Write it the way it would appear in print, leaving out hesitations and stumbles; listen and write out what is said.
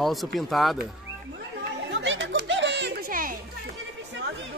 Onça pintada. Não brinca com perigo, gente.